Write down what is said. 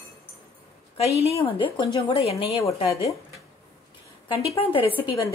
கையிலையும் வந்து கொஞ்சம் கூட எண்ணெயே ஒட்டாது. கண்டிப்பாக இந்த ரெசிபி வந்து